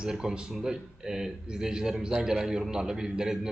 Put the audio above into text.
Konusunda izleyicilerimizden gelen yorumlarla bilgiler.